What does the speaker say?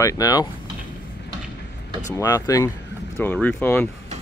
Right now, got some lathing, throwing the roof on.